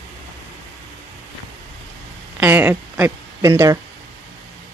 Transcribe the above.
I've been there.